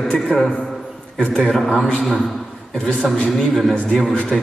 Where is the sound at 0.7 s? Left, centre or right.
Centre.